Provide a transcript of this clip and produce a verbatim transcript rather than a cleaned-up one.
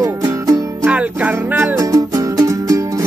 Al carnal.